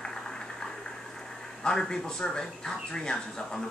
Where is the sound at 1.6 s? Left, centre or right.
Centre.